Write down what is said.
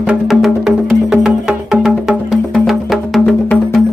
(no speech)